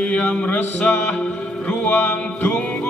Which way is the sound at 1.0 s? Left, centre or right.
Left.